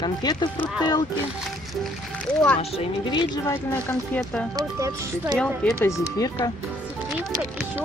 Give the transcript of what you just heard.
Конфеты фрутелки. О! Маша и медведь, жевательная конфета. А вот это что? Шипелки, это зефирка. Зефирка еще.